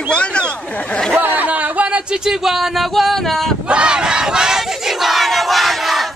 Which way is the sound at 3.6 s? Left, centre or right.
Centre.